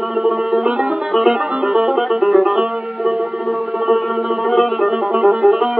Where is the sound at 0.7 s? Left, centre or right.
Right.